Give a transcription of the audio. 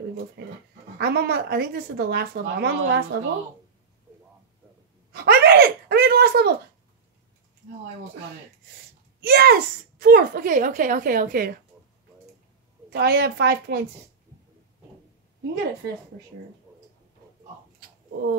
We both made it. I'm on my. I think this is the last level. I'm on the last level. I made it! I made the last level! No, I almost got it. Yes! Fourth! Okay. So I have 5 points. You can get it fifth for sure. Oh.